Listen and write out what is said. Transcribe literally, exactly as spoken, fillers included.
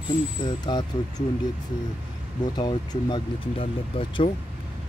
ጣቶቹ እንዴት ቦታዎቹን ማግኘት እንዳለባቸው።